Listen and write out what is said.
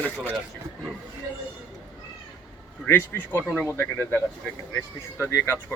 চলে যাচ্ছি। রেশমি কটনের মধ্যে একটা ড্রেস দেখাচ্ছি, দেখেন রেশমি সুতা দিয়ে কাজ করা।